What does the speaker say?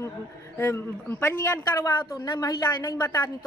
पंजीयन करवाओ तो न महिलाएं नहीं बताती।